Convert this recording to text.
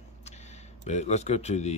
But let's go to the